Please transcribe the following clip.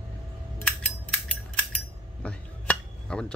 Đây, ở bên trong.